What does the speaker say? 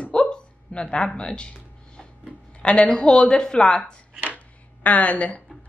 Oops, not that much. And then hold it flat and